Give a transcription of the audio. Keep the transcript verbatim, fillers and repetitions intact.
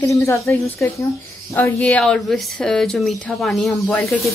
के लिए मैं ज़्यादा यूज़ करती हूँ। और ये ऑलवेज जो मीठा पानी हम बॉईल करके।